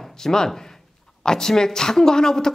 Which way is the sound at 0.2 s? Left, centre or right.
Centre.